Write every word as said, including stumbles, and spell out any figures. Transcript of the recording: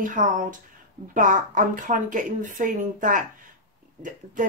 Hard, but I'm kind of getting the feeling that there